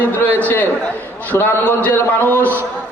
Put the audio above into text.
রয়েছে। সুনামগঞ্জের মানুষ।